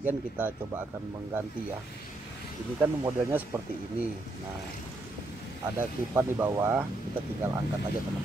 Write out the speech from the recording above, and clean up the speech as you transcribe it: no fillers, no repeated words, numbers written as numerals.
Kemudian kita coba akan mengganti ya. Ini kan modelnya seperti ini. Nah, ada klipan di bawah, kita tinggal angkat aja teman.